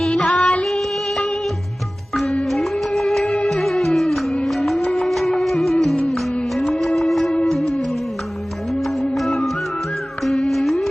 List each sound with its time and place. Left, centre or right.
0.3 s music: left
0.6 s music: centre
2.5 s music: centre
8.8 s music: centre
10.5 s music: centre